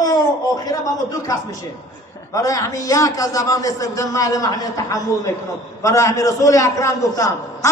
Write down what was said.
Охира ба мо ду кас мешем. Барои ҳамин як аз забон нест, гуфтам майли, ман ҳамин таҳаммул мекунам. Барои ҳамин Расули Акрам гуфтам.